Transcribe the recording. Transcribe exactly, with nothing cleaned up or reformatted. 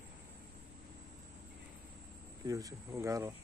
ଇଏ ହେଉଛି ଆମ ଗାଁର।